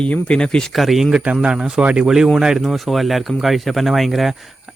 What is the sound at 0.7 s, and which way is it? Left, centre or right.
Speech, centre.